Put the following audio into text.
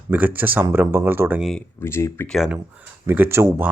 മികച്ച സംരംഭങ്ങൾ തുടങ്ങി വിജയിപ്പിക്കാനും മികച്ച.